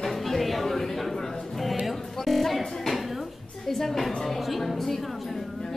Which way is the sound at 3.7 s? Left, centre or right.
Centre.